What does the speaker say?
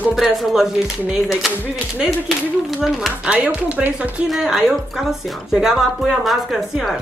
Comprei essa lojinha chinesa aí, que vive chinês aqui vive usando máscara. Aí eu comprei isso aqui, né? Aí eu ficava assim, ó. Chegava lá, punha a máscara assim, ó.